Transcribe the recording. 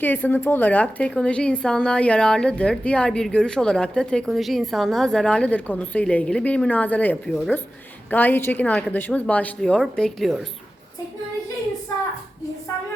Sınıfı olarak teknoloji insanlığa yararlıdır, diğer bir görüş olarak da teknoloji insanlığa zararlıdır konusu ile ilgili bir münazara yapıyoruz. Gaye Çekin arkadaşımız başlıyor, bekliyoruz. Teknoloji insanlar.